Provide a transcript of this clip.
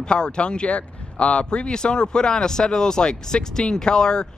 Power tongue jack. Previous owner put on a set of those like 16 color